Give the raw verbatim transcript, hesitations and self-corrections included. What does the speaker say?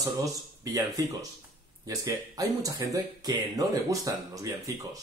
Son los villancicos. Y es que hay mucha gente que no le gustan los villancicos.